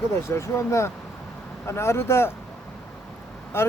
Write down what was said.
Arkadaşlar şu anda hani arı.